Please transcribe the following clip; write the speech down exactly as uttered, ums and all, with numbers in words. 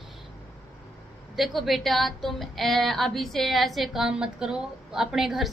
देखो बेटा, तुम अभी से ऐसे काम मत करो, अपने घर।